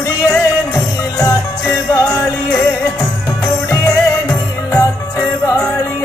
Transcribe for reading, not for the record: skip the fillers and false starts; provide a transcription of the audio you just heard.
کڑیے نی لاچے والیے، کڑیے نی لاچے والیے۔